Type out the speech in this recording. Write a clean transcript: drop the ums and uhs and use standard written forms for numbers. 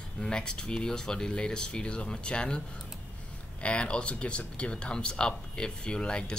next videos, for the latest videos of my channel. And also give a thumbs up if you like this.